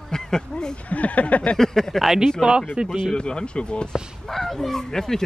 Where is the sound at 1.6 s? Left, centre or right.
Centre.